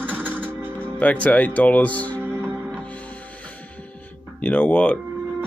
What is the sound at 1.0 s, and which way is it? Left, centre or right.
Speech, centre.